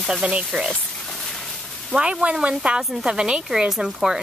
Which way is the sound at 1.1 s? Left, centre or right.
Centre.